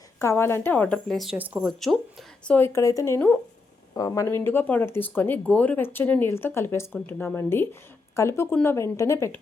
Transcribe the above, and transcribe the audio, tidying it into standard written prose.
కావాలంటే order place చేసుకోవచ్చు. So ఇక్కడైతే నేను మనం ఇండిగో పౌడర్ తీసుకొని గోరువెచ్చని నీళ్ళతో కలిపేసుకుంటున్నామండి. కలుపుకున్న వెంటనే.